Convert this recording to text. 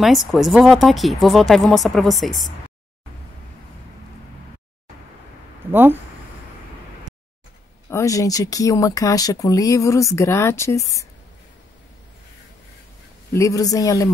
Mais coisa. Vou voltar aqui, vou voltar e vou mostrar pra vocês. Tá bom? Ó, gente, aqui uma caixa com livros grátis. Livros em alemão.